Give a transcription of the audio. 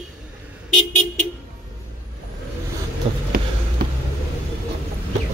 Так.